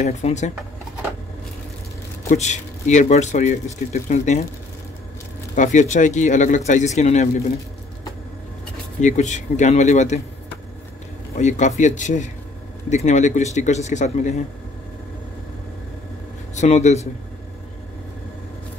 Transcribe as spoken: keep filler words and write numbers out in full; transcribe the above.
Headphones हैं, कुछ earbuds और ये इसके टिप्स मिलते हैं। काफ़ी अच्छा है कि अलग अलग साइजेस के इन्होंने अवेलेबल हैं। ये कुछ ज्ञान वाली बातें और ये काफ़ी अच्छे दिखने वाले कुछ स्टिकर्स इसके साथ मिले हैं। सुनो दिल से।